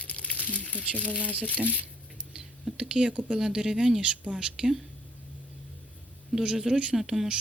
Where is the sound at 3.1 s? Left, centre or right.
Right.